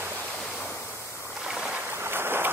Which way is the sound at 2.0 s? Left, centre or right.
Right.